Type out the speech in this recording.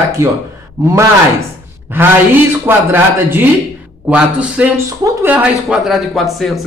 Aqui, ó, mais raiz quadrada de 400. Quanto é a raiz quadrada de 400,